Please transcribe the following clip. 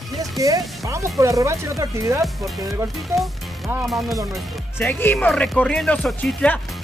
Y es que vamos por la revancha en otra actividad, porque del golfito nada más no es lo nuestro. Seguimos recorriendo Xochitla.